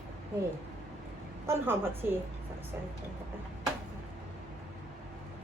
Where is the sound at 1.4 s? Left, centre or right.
Centre.